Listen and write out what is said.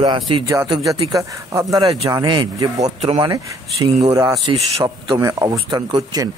রাশির জাতক জাতিকা, আপনারা জানেন যে বর্তমানে সিংহ রাশির সপ্তমে অবস্থান করছেন।